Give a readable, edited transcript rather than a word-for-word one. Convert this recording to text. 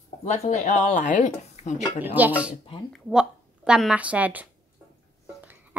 Level it all out. Once you put it all out of the pen. What Grandma said.